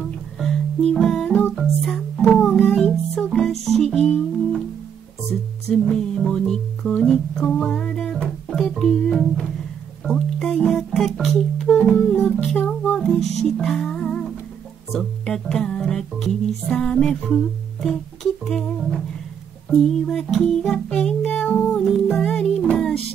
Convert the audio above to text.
庭の散歩が忙しい。スズメもニコニコ笑ってる。穏やか気分の今日でした。空から霧雨降ってきて、庭木が笑顔になりまし